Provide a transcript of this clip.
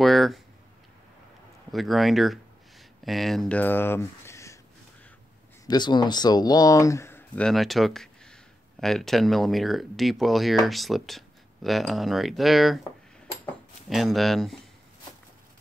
Square with a grinder, and this one was so long, then I had a 10 millimeter deep well here, slipped that on right there, and then